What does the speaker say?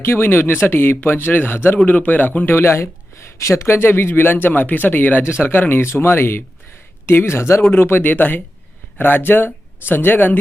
लाडकी बहीण योजनेसाठी 45,000 कोटी रुपये राखून ठेवले आहेत. शेतकऱ्यांच्या वीज बिलांच्या माफीसाठी राज्य सरकारने सुमारे 23,000 कोटी रुपये देत आहे. राज्य संजय गांधी.